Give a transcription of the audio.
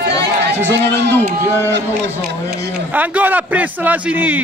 Si sono venduti, non lo so. Ancora appresso la sinistra.